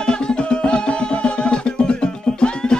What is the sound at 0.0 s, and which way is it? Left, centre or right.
Music, left.